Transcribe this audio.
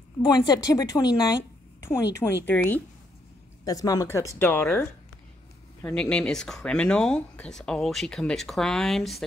Born September 29th, 2023. That's Mama Cup's daughter. Her nickname is Criminal, because, oh, she commits crimes.